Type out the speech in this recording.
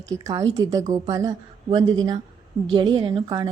ಕಾಯುತ್ತಿದ್ದ ಗೋಪಾಲ ಒಂದು ದಿನ ಗೆಳೆಯನನ್ನು ಕಾಣಲು.